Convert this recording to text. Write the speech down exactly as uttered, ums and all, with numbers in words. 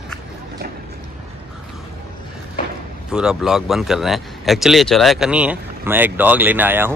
पूरा ब्लॉग बंद कर रहे हैं। एक्चुअली ये चौराहे का नहीं है, मैं एक डॉग लेने आया हूँ।